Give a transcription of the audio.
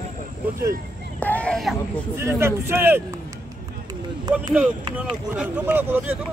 Ok. Silisa touche ye. Komisa kuna na kona. Tomona kolobi.